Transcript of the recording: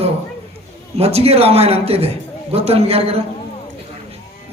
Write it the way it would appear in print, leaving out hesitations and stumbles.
ಮಜ್ಜಿಗೆ ರಾಮಾಯಣ ಅಂತ ಇದೆ, ಗೊತ್ತಾ ನಿಮ್ಗೆ ಯಾರಿಗಾರ?